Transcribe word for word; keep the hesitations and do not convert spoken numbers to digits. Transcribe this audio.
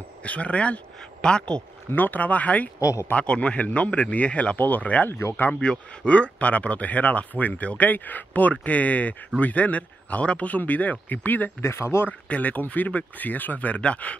Eso es real. Paco no trabaja ahí. Ojo, Paco no es el nombre ni es el apodo real. Yo cambio uh, para proteger a la fuente, ¿ok? Porque Luis Denner ahora puso un video y pide de favor que le confirme si eso es verdad.